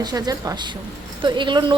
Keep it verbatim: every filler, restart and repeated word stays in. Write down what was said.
হাজার পাঁচশো। তো এগুলো।